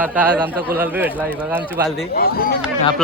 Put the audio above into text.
आता आज आमचा गुलाल बी भेटला. हे बघा आमची बालदी. आपला.